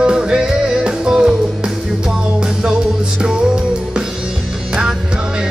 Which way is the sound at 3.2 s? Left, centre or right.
Centre.